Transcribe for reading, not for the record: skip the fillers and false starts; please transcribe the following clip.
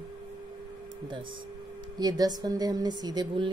10। ये 10 फंदे हमने सीधे बुन।